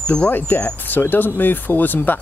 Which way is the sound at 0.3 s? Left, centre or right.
Left.